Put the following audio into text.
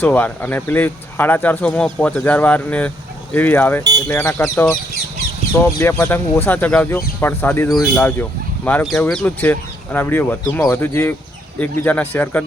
વાર અને પેલી 450માં 5000 વાર ને એવી આવે. એટલે એના કરતાં 102 પતંગ ઓછા ચગાવજો, પણ સાદી દોરી લાવજો. મારું કહેવું એટલું જ છે. અને આ વિડીયો વધુમાં વધુ જે એકબીજાના શેર કરી.